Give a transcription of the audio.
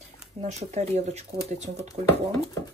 Нашу тарелочку вот этим вот кульком.